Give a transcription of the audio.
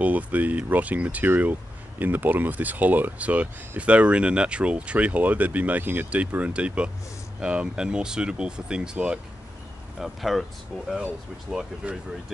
All of the rotting material in the bottom of this hollow. So if they were in a natural tree hollow, they'd be making it deeper and deeper and more suitable for things like parrots or owls, which like a very, very